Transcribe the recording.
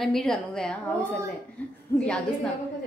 मीठ घालूंक जाय. हांव विसरलें, यादूच ना.